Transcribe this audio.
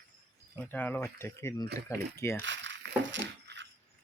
ഒരാൾ ഒറ്റയ്ക്ക് ഇരുന്നിട്ട് കളിക്കുക.